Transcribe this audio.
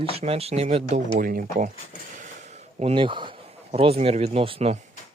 Більш-менш ними довольні, бо у них розмір відносно.